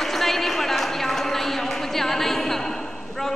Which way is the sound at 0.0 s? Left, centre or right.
Centre.